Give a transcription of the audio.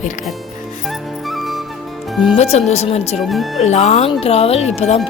போயிருக்காரு. ரொம்ப சந்தோஷமாக இருந்துச்சு. ரொம்ப லாங் ட்ராவல் இப்போ தான்.